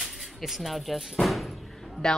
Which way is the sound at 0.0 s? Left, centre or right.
Centre.